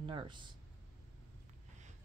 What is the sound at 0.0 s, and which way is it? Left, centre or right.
Speech, centre.